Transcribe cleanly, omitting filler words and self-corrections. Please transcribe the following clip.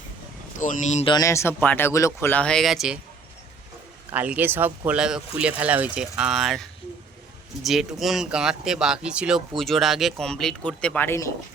তো নিউটনের সব পাটাগুলো খোলা হয়ে গেছে, কালকে সব খুলে ফেলা হয়েছে। আর যেটুকুন গাঁথতে বাকি ছিল পুজোর আগে কমপ্লিট করতে পারিনি।